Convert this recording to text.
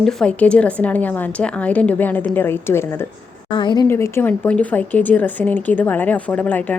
5 kg റെസിനാണ് ഞാൻ വാങ്ങിച്ചത്. 1000 രൂപയാണ് ഇതിന്റെ റേറ്റ് വരുന്നത്. 1000 രൂപയ്ക്ക് 1.5 kg resin എനിക്കിത് വളരെ അഫോർഡബിൾ ആയിട്ടാണ്.